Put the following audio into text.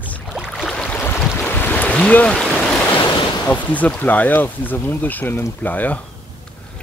Hier auf dieser Playa, auf dieser wunderschönen Playa,